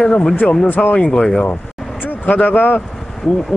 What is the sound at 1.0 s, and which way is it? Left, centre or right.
Speech, left.